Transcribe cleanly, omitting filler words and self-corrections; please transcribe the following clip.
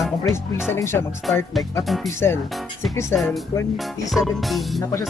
Kung pre-selling siya, mag-start like atong pre-sell. Si Crisel, 2017, na pa siya.